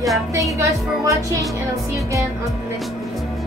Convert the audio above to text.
Yeah, thank you guys for watching, and I'll see you again on the next video.